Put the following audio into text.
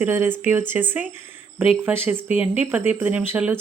ఈరోజు రెసిపీ వచ్చేసి breakfast recipe అండి. 10 నిమిషాల్లో.